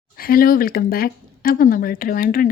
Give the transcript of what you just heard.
Hello, welcome back. അപ്പം നമ്മൾ ട്രിവാൻഡ്രം.